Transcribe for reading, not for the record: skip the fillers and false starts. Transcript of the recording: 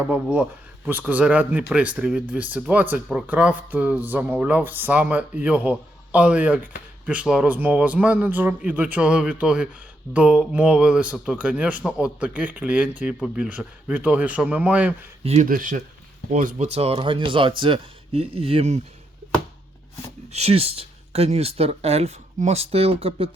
Було пускозарядний пристрій від 220, ProCraft замовляв саме його. Але як пішла розмова з менеджером і до чого в итоге домовилися, то, звісно, от таких клієнтів і побільше. В итоге, що ми маємо, їде ще ось, бо ця організація їм 6 каністр ельф мастил.